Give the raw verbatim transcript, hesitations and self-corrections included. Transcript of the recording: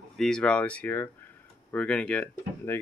These values here, we're going to get negative.